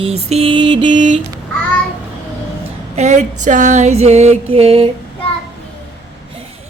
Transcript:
C D H I J K.